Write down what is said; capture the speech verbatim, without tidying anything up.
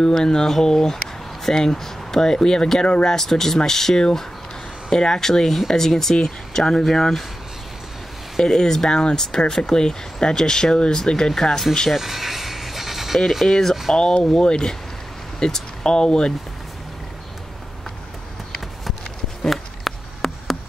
And the whole thing. But we have a ghetto rest, which is my shoe. It actually, as you can see, John, move your arm. It is balanced perfectly. That just shows the good craftsmanship. It is all wood. It's all wood. Yeah.